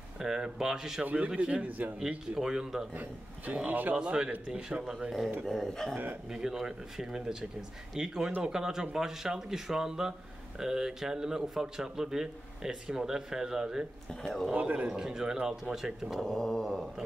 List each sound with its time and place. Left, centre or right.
0.2 s a man's voice: centre; by 2.0 s right
2.0 s a man's voice: centre
2.9 s a man's voice: right
4.0 s a man's voice: centre
5.5 s a man's voice: centre
6.3 s a man's voice: centre
14.2 s mantra: centre
14.5 s a man's voice: right
15.0 s a man's voice: centre
16.2 s mantra: centre